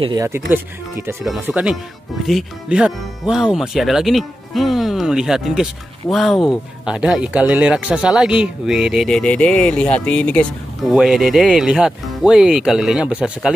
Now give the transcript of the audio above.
Lihat itu guys, kita sudah masukkan nih. Widih, lihat. Wow, masih ada lagi nih. Lihat ini guys. Wow, ada ikan lele raksasa lagi. WDDDD, lihat ini guys. WDD, lihat. Wih, ikan lelenya besar sekali.